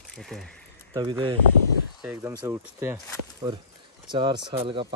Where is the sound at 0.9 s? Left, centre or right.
Centre.